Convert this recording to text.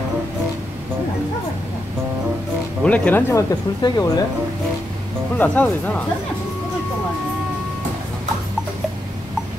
원래 계란찜 할 때 불 세게 원래? 불 낮춰도 되잖아. 전에 불 끓을 동안에.